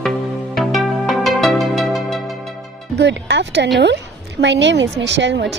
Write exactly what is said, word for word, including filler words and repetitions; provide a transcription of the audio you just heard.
Good afternoon. My name is Michelle Moti.